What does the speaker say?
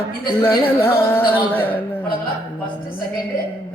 இந்த ஸ்பீட் இந்த வால்வ் தேவை. First, second.